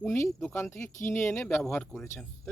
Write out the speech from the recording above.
উনি দোকান থেকে কিনে এনে ব্যবহার করেছেন।